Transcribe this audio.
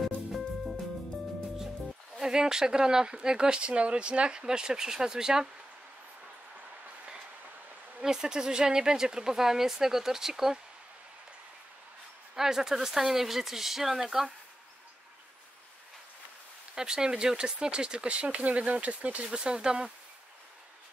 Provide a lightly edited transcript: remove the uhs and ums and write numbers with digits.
Większe grono gości na urodzinach, bo jeszcze przyszła Zuzia. Niestety Zuzia nie będzie próbowała mięsnego torciku, ale za to dostanie najwyżej coś zielonego. Ale przynajmniej będzie uczestniczyć, tylko świnki nie będą uczestniczyć, bo są w domu.